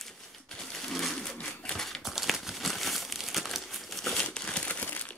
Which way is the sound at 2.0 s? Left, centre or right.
Centre.